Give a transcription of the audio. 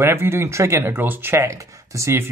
Whenever you're doing trig integrals, check to see if